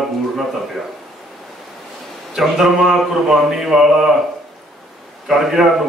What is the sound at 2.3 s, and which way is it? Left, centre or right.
Speech, centre.